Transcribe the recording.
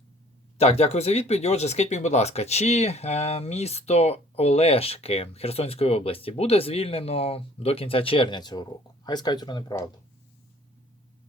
Так, дякую за відповідь. Отже, скажіть мені, будь ласка, чи місто Олешки Херсонської області буде звільнено до кінця червня цього року? Хай скажуть вони правду.